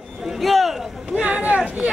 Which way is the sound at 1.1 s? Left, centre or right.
Right.